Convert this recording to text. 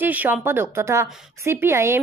সম্পাদক তথা সিপিআইএম।